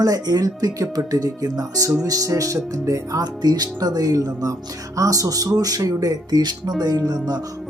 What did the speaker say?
ഏൽപ്പിക്കപ്പെട്ടിരിക്കുന്ന സുവിശേഷത്തിന്റെ ആ തീഷ്ണതയിൽ നിന്ന്, ആ ശുശ്രൂഷയുടെ തീഷ്ണതയിൽ നിന്ന്.